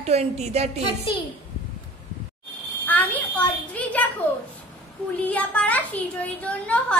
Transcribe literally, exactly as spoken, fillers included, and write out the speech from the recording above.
Twenty, that is thirty. আমি অদ্রিজা ঘোষ, কুলিয়াপাড়া শ্রী চৈতন্য।